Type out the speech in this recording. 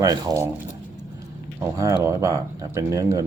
ไหล่ทอง เอา500 บาทนะเป็นเนื้อเงิน